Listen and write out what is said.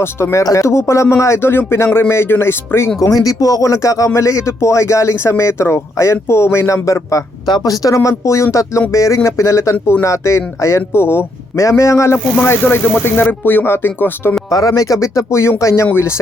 Customer. At ito po pala mga idol yung pinangremedyo na spring. Kung hindi po ako nagkakamali, ito po ay galing sa Metro. Ayan po, may number pa. Tapos ito naman po yung tatlong bearing na pinalitan po natin. Ayan po oh. Maya maya nga lang po mga idol ay dumating na rin po yung ating customer para may kabit na po yung kanyang wheelset.